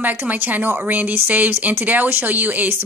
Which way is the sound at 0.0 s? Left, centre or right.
Right.